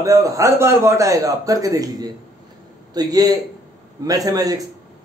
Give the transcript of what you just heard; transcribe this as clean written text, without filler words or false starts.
है और हर बार व्हाट आएगा, आप करके देख लीजिए। तो ये मैथमेटिक्स।